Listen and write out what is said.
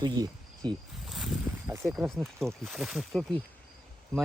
Тоді ці. А це краснощокий. Краснощокий.